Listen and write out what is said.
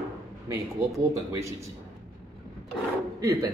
美国波本威士忌、日本。